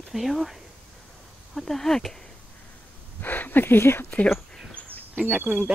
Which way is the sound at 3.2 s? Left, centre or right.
Left.